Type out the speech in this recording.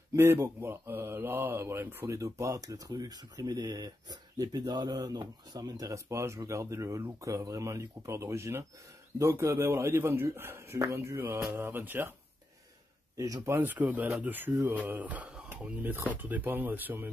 Mais bon, voilà, là, voilà, il me faut les deux pattes, le truc, supprimer les pédales, non, ça m'intéresse pas, je veux garder le look vraiment Lee Cooper d'origine. Donc, ben voilà, il est vendu, je l'ai vendu avant-hier. Et je pense que ben, là-dessus, on y mettra, tout dépend si on met.